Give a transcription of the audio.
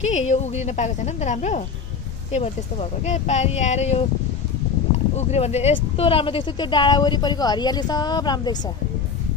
कि यो उग्रिन पाएको छैन नि त राम्रो, त्यही भएर त्यस्तो भएको क्या। पानी आएर यो उग्रियो भने त यस्तो राम्रो देख्छ, त्यो डाँडा वरिपरिको हरियाली सब राम्रो देख्छ।